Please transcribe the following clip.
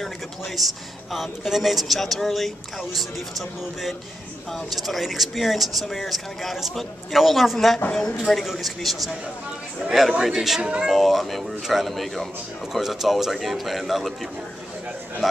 They're in a good place. And they made some shots early, kind of loosened the defense up a little bit. Just thought our inexperience in some areas kind of got us. But, you know, we'll learn from that. You know, we'll be ready to go against Canisius Saturday. They had a great day shooting the ball. I mean, we were trying to make them. Of course, that's always our game plan, not let people knock